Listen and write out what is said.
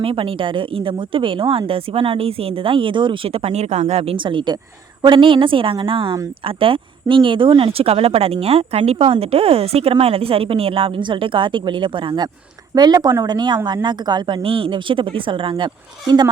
பண்ணிட்டாரு. இந்த முத்துவேலும் அந்த சிவனாண்டியும் சேர்ந்து தான் ஏதோ ஒரு விஷயத்த பண்ணியிருக்காங்க அப்படின்னு சொல்லிட்டு உடனே என்ன செய்கிறாங்கன்னா, அத்தை நீங்கள் எதுவும் நினச்சி கவலைப்படாதீங்க, கண்டிப்பாக வந்துட்டு சீக்கிரமாக எல்லாத்தையும் சரி பண்ணிடலாம் அப்படின்னு சொல்லிட்டு கார்த்திக் வெளியில் போகிறாங்க. வெளில போன உடனே அவங்க அண்ணாக்கு கால் பண்ணி இந்த விஷயத்தை பற்றி சொல்கிறாங்க. இந்த